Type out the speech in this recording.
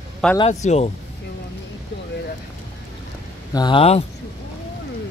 Palacio. Ajá.